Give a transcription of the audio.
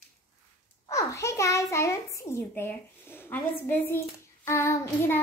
Oh, hey guys, I didn't see you there. I was busy, you know.